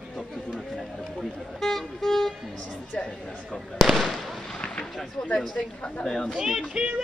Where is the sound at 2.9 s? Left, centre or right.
Left.